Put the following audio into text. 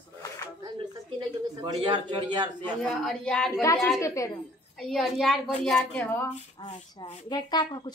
बरियार चरियार से। अरियार। का चीज के पेड़ है? ये अरियार बरियार के हो। अच्छा, एकरा का कुछ।